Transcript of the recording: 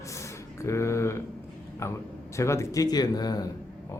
제가 느끼기에는